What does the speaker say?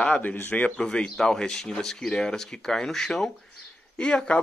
Eles vêm aproveitar o restinho das quireras que caem no chão e acabam.